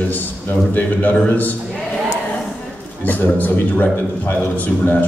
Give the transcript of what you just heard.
Know who David Nutter is? Yes. So he directed the pilot of Supernatural.